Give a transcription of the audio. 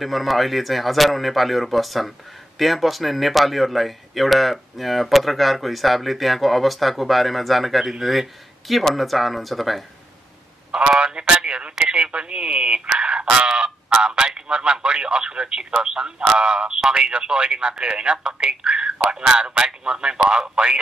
बाल्टिमोरमा अहिले चाहिँ हजारौँ नेपालीहरू बस्छन्। त्यहाँ बस्ने नेपालीहरूलाई एउटा पत्रकारको हिसाबले त्यहाँको अवस्थाको बारेमा जानकारी दिँदै के भन्न चाहनुहुन्छ तपाईँ? नेपालीहरू त्यसै पनि बाल्टिमोरमा बढी असुरक्षित गर्छन् सधैँ जसो, अहिले मात्रै होइन, प्रत्येक घटनाहरू बाल्टिमोरमै।